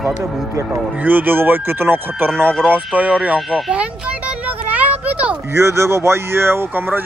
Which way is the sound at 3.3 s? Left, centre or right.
Centre.